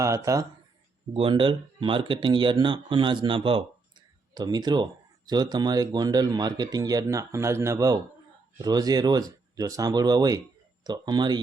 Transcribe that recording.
આ હતા ગોંડલ માર્કેટિંગ યાર્ડના અનાજના ભાવ. તો મિત્રો, જો તમારે ગોંડલ માર્કેટિંગ યાર્ડના અનાજના ભાવ રોજે રોજ જો સાંભળવા હોય તો અમારી